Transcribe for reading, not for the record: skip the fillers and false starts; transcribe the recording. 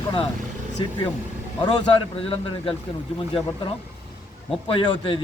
CPM మరోసారి ప్రజలందరినీ కలుపుకొని ఉద్యమం చేపడుతున్నాం. 30వ తేదీ.